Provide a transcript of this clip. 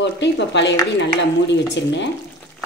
போட்டு இப்போ பழையபடி நல்லா மூடி வச்சுருங்க.